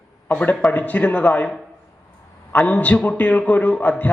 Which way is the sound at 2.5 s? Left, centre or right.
Centre.